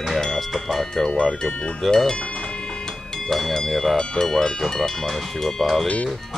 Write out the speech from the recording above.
Hyang Astapaka warga Buddha, Sang Hyang Nirartha warga Brahmana Siwa Bali.